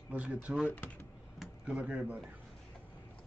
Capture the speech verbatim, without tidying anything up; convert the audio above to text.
Let's get to it. Good luck, everybody.